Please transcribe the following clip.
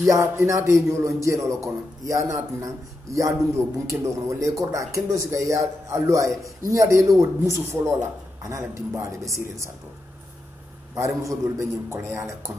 I naata i ɲoo loŋ jeenoo le kono, i ye a naati naŋ, i ye a dundi wo buŋ kendoo kono, walla i ye koridaa kendoo sika, i ye a loo a ye, i ɲaata i loo wo musu foloo la, a niŋ a la dimbaayaa le be siiriŋ santoo. Bari musoo doolu be ɲiŋ koleyaa le kono.